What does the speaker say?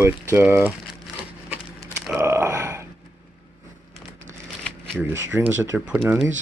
But here are the strings that they're putting on these.